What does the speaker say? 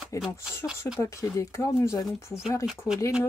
Et donc sur ce papier décor, nous allons pouvoir y coller